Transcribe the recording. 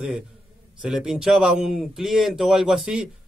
Se le pinchaba a un cliente o algo así.